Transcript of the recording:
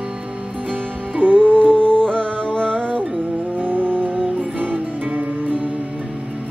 Oh, how I wanna go.